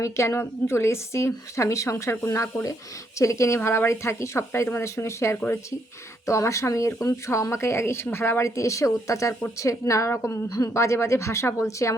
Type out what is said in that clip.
আমি কেন চলে এসেছি স্বামীর সংসার না করে ছেলেকে নিয়ে ভাড়া বাড়ি থাকি, সবটাই তোমাদের সঙ্গে শেয়ার করেছি। তো আমার স্বামী এরকম আমাকে ভাড়া বাড়িতে এসে অত্যাচার করছে, নানা রকম বাজে বাজে ভাষা বলছে।